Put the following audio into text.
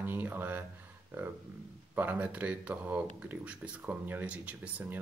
Ale parametry toho, kdy už bychom měli říct, že by se měl